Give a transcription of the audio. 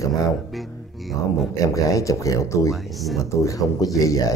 Cà Mau. Đó, một em gái chọc ghẹo tôi nhưng mà tôi không có dễ dãi.